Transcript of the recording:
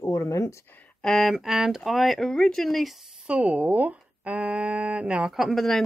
Ornament. And I originally saw, now I can't remember the name.